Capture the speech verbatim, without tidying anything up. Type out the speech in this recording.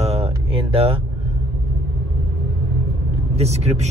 Uh, in the description.